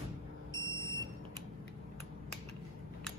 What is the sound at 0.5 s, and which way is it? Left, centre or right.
Smoke detector, centre.